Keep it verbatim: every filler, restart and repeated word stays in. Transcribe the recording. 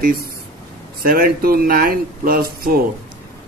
Is seven to nine plus four.